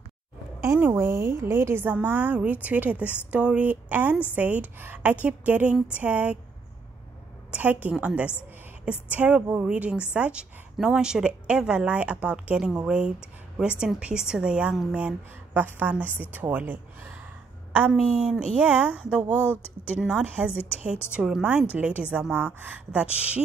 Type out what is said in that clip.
Anyway, Lady Zamar retweeted the story and said, "I keep getting tagging on this. It's terrible reading such. No one should ever lie about getting raped. Rest in peace to the young man, Bafana Sithole." I mean, yeah, the world did not hesitate to remind Lady Zamar that she